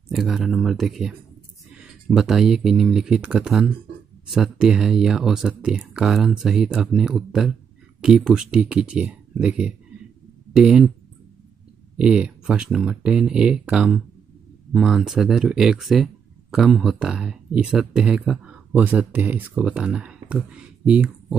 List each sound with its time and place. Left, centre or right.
0.1 s speech: centre
12.0 s speech: centre